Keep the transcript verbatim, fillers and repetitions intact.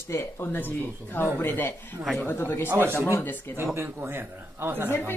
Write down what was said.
して同じ顔ぶれで、はい、お届けしたいと思うんですけど。前編後編やから合わさなあかん。